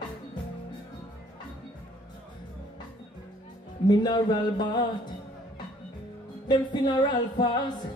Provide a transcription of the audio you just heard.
Mineral bath, them funeral fast.